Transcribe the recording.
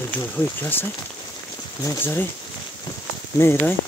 Ҷойҳое ки ҳастай, мегзарӣ, мерай.